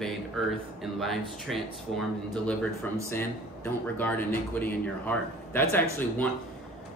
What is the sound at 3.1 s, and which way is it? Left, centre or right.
Speech, centre.